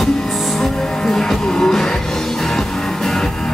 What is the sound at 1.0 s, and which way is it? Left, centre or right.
Music, centre.